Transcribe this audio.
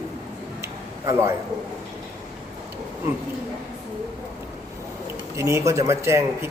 อร่อย ทีนี้ก็จะมาแจ้งพิ